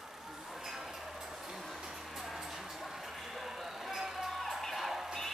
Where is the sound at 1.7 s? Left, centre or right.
Centre.